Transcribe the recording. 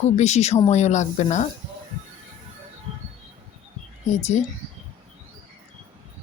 খুব বেশি সময়ও লাগবে না। এই যে।